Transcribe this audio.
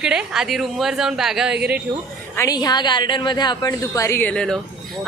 इकडे आधी रूमवर जाऊन बॅगा वगैरे ठेवू आणि ह्या गार्डनमध्ये आपण दुपारी गेलेलो.